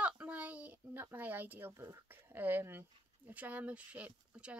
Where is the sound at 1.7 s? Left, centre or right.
Right.